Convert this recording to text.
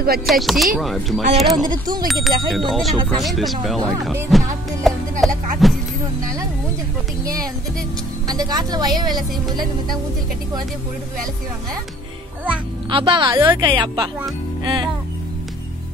வச்சாச்சு. அதோட வந்துட்டு தூங்க வைக்கிறதுக்காக இங்க வந்து நாங்க சமையல் பண்ண வந்தோம். அப்படியே நாத்துல வந்து நல்லா காத்து ஜில்லுன்னு வந்தனால ஊஞ்சல் போட்டு இங்கே வந்துட்டு அந்த காத்துல வய வேலை செய்யும் போதுல இந்த மாதிரி தான் ஊஞ்சல் கட்டி குழந்தைய போட்டுட்டு வேலை செய்வாங்க. அப்பாவா? அதோ கை அப்பா.